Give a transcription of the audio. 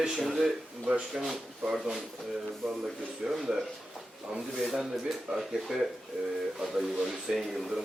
Şimdi başkanım, pardon, balla kesiyorum da Hamdi Bey'den de bir AKP adayı var, Hüseyin Yıldırım.